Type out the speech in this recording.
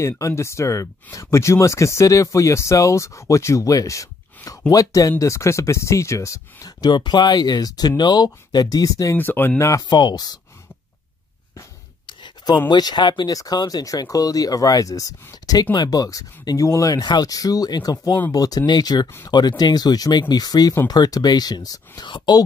And undisturbed. But you must consider for yourselves what you wish. What then does Chrysippus teach us? The reply is to know that these things are not false, from which happiness comes and tranquility arises. Take my books, and you will learn how true and conformable to nature are the things which make me free from perturbations. O